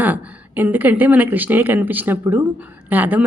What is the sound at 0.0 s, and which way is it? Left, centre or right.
A woman's voice, right.